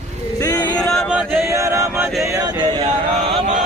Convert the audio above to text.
Srirama Jaya Rama Jaya Jaya Rama.